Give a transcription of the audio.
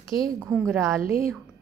के घुंघराले।